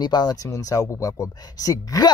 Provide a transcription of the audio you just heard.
Paran timoun sa yo pou pran kòb. Se.